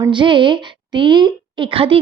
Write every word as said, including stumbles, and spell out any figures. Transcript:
म्हणजे ती एखादी.